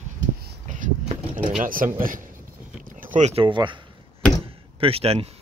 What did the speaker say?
And then that's simply closed over, pushed in.